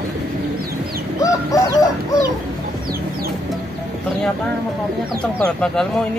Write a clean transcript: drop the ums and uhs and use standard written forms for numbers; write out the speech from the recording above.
Ternyata motornya kenceng banget, padahal mau ini.